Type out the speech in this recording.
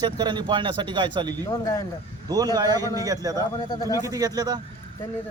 शेतकऱ्यांनी पाळण्यासाठी गाय चालली. दोन गाय आणल्या. दोन गाया यांनी घेतल्या आता. तुम्ही किती घेतल्या आता? त्यांनी.